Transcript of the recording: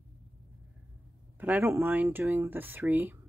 But I don't mind doing the 3.